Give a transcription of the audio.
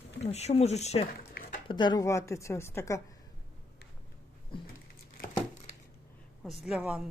Ну, що можу ще подарувати? Це ось така ось для ванни.